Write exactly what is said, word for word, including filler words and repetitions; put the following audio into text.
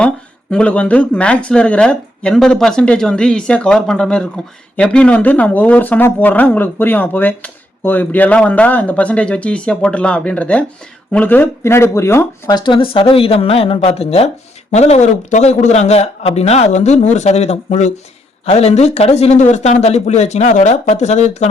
உங்களுக்கு வந்து மேக்ஸில் இருக்கிற எண்பது பர்சன்டேஜ் வந்து ஈஸியாக கவர் பண்ணுற மாதிரி இருக்கும். எப்படின்னு வந்து நான் ஒவ்வொரு சமாக போடுறேன், உங்களுக்கு புரியும் அப்போவே. ஓ, இப்படியெல்லாம் வந்தால் இந்த பர்சன்டேஜ் வச்சு ஈஸியாக போட்டுடலாம் அப்படின்றது உங்களுக்கு பின்னாடி புரியும். ஃபர்ஸ்ட் வந்து சதவிகிதம்னா என்னன்னு பார்த்துங்க. முதல்ல ஒரு தொகை கொடுக்குறாங்க அப்படின்னா அது வந்து நூறு சதவீதம் முழு. அதுலேருந்து கடைசியிலேருந்து ஒரு ஸ்தானம் தள்ளி புள்ளி வச்சிங்கன்னா அதோட பத்து சதவீதத்துக்கான.